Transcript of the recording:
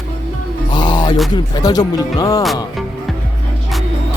아, 여기는 배달 전문이구나.